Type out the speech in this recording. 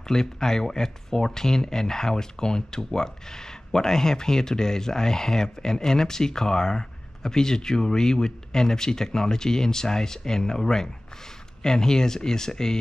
Glip iOS 14 and how it's going to work. What I have here today is I have an NFC card, a piece of jewelry with NFC technology inside, and a ring. And here is a